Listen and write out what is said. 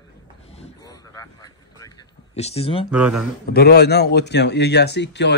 Bo'ldi, rahmat, doktor aka. Eshitdingizmi? Bir oydan. Bir oydan o'tgan, egasi 2 oy.